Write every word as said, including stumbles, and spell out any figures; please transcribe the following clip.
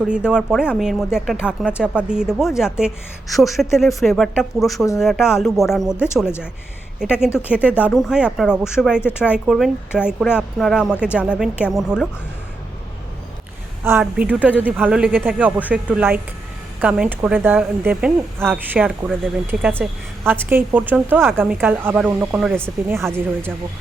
ছড়িয়ে দেওয়ার পরে আমি এর মধ্যে একটা ঢাকনা চাপা দিয়ে দেবো, যাতে সর্ষের তেলের ফ্লেভারটা পুরো সজনে ডাঁটা আলু বড়ার মধ্যে চলে যায়। এটা কিন্তু খেতে দারুণ হয়, আপনারা অবশ্যই বাড়িতে ট্রাই করবেন। ট্রাই করে আপনারা আমাকে জানাবেন কেমন হলো। আর ভিডিওটা যদি ভালো লেগে থাকে অবশ্যই একটু লাইক কমেন্ট করে দেবেন আর শেয়ার করে দেবেন, ঠিক আছে? আজকে এই পর্যন্ত, আগামীকাল আবার অন্য কোনো রেসিপি নিয়ে হাজির হয়ে যাব।